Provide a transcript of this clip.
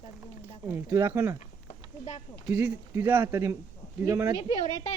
तू दाखव ना. तू दाखव. तुझ्या हातात, तुझ्या मनात. मी फेवरेट आहे.